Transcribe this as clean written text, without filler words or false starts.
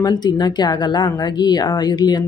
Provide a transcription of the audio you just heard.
ತಿನ್ನೋಕ್ಕೆ ಆಗಲ್ಲ, ಹಂಗಾಗಿ ಇರಲಿ.